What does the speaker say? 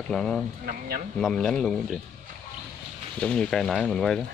Là nó 5 nhánh. 5 nhánh luôn quý chị. Giống như cây nãy mình quay đó.